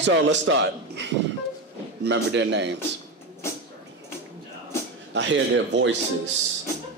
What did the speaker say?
So let's start. Remember their names. I hear their voices.